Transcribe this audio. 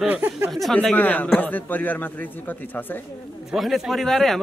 छन्दागिरी हाम्रो बस्नेत परिवार मात्रै चाहिँ कति छ सय? बस्नेत परिवारै हाम्रो।